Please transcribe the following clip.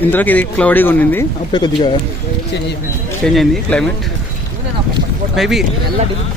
ఇంతవరకు ఇది క్లౌడీగా ఉండింది, అప్పుడే కొద్దిగా చేంజ్ అయింది క్లైమేట్. మేబీ.